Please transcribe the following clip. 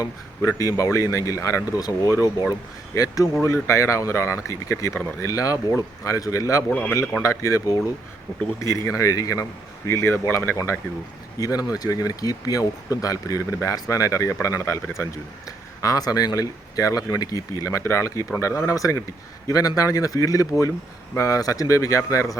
ഒരു team bowl ചെയ്യുന്നെങ്കിൽ ആ 2 ദിവസം ഓരോ ബോളും ഏറ്റവും കൂടുതൽ ടയർഡാവുന്ന ഒരാളാണ് വിക്കറ്റ് കീപ്പർ എന്ന് പറഞ്ഞാൽ. എല്ലാ ബോളും ആലോചിച്ച് നോക്കുക, എല്ലാ ബോളും അവനിൽ കോൺടാക്ട് ചെയ്തേ പോവുള്ളൂ. മുട്ടുകുത്തിയിരിക്കണം, എഴിക്കണം, ഫീൽഡ് ചെയ്ത ബോൾ അവനെ കോൺടാക്ട് ചെയ്തു പോകും. ഇവനെന്ന് വെച്ച് കഴിഞ്ഞാൽ ഇവന് കീപ്പ് ചെയ്യാൻ ഒട്ടും താല്പര്യമില്ല. ഇവന് ബാറ്റ്സ്മാനായിട്ട് അറിയപ്പെടാനാണ് താല്പര്യം സഞ്ജുവിന്. ആ സമയങ്ങളിൽ കേരളത്തിന് വേണ്ടി കീപ്പ് ചെയ്യില്ല. മറ്റൊരാൾ കീപ്പർ ഉണ്ടായിരുന്നു, അവന് അവസരം കിട്ടി. ഇവൻ എന്താണ് ചെയ്യുന്നത്? ഫീൽഡിൽ പോലും സച്ചിൻ ബേബി ക്യാപ്റ്റനായിരുന്ന.